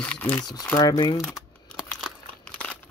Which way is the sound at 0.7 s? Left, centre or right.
Centre.